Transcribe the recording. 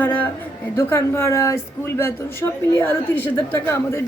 ভাড়া, দোকান ভাড়া, স্কুল বেতন সব মিলিয়ে আরও 30,000 টাকা আমাদের।